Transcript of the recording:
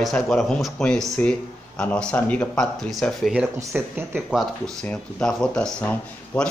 Agora vamos conhecer a nossa amiga Patrícia Ferreira com 74% da votação. Pode